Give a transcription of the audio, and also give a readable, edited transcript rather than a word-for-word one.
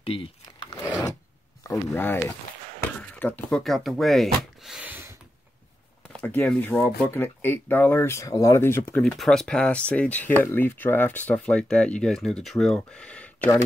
D. All right. Got the book out the way. Again, these were all booking at $8. A lot of these are going to be press pass, Sage Hit, Leaf Draft, stuff like that. You guys know the drill. Johnny.